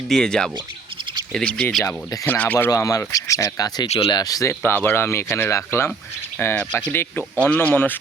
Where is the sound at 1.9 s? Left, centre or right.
Left.